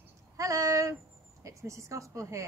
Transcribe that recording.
Hello, it's Mrs. Gospel here.